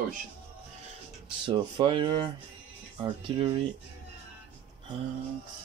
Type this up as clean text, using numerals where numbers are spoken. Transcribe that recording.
Ocean. So fighter, artillery, and